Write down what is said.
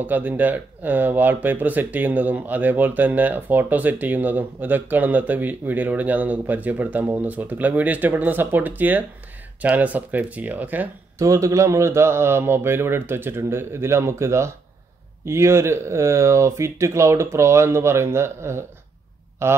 നമുക്കതിന്റെ wallpaper set ചെയ്യുന്നതും അതേപോലെ തന്നെ ഫോട്ടോ സെറ്റ് ചെയ്യുന്നതും ഇതൊക്കെയാണ് ഇന്നത്തെ വീഡിയോയിലൂടെ ഞാൻ നിങ്ങൾക്ക് പരിചയപ്പെടുത്താൻ പോകുന്ന. സുഹൃത്തുക്കളെ, വീഡിയോ ഇഷ്ടപ്പെടുന്ന സപ്പോർട്ട് ചെയ്യുക, ചാനൽ സബ്സ്ക്രൈബ് ചെയ്യുക. ഓക്കെ സുഹൃത്തുക്കളെ, നമ്മളിതാ മൊബൈൽ ഇവിടെ എടുത്ത് വെച്ചിട്ടുണ്ട്. ഇതിൽ നമുക്കിതാ ഈ ഒരു fit cloud pro എന്ന് പറയുന്ന ആ